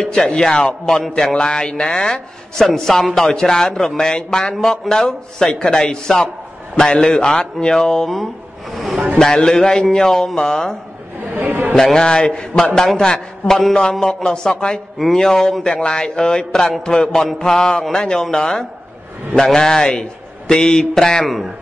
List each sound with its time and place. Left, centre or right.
0.0 s speech: centre
9.2 s speech: centre
11.3 s speech: right
11.7 s a man's voice: centre